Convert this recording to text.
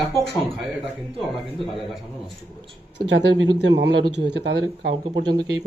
ব্যাপক সংখ্যায় এটা কিন্তু আমরা কিন্তু গাঁজা গাছ আমরা নষ্ট করেছি। তো যাদের বিরুদ্ধে মামলা রুজু হয়েছে তাদের কাউকে পর্যন্ত কি এই